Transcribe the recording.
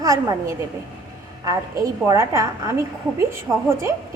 হার মানিয়ে দেবে। আর এই বড়াটা আমি খুবই সহজে।